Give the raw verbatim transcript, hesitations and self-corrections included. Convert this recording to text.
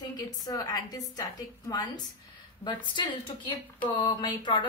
Think it's uh, anti-static ones, but still to keep uh, my product.